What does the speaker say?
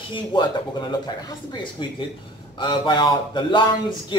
Key word that we're going to look at. It has to be excreted via the lungs,